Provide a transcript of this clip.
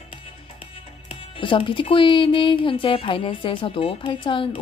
우선 비트코인은 현재 바이낸스에서도